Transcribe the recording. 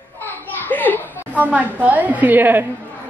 On my butt? Yeah.